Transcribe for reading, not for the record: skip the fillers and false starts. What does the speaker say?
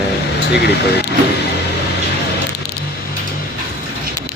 સીગડી પડી.